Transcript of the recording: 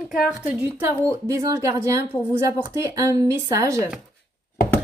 Une carte du tarot des anges gardiens pour vous apporter un message.